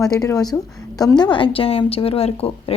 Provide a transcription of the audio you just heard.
మొదటి రోజు 9వ అధ్యాయం చివరి వరకు.